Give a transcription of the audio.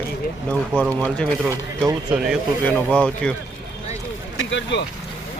ડંખવાળો માલ છે મિત્રો, 1401 રૂપિયાનો ભાવ થયો. કરજો.